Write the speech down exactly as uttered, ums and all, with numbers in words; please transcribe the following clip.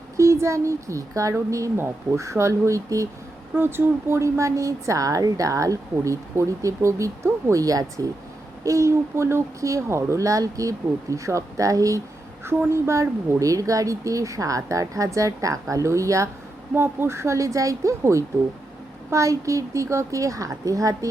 কি জানি কি কারণে মফস্বল হইতে প্রচুর পরিমাণে চাল ডাল খরিদ করিতে প্রবৃত্ত হইয়াছে। এই উপলক্ষে হরলালকে প্রতি সপ্তাহেই শনিবার ভোরের গাড়িতে সাত আট হাজার টাকা লইয়া মফস্বলে যাইতে হইত। পাইকেরদিগকে হাতে হাতে।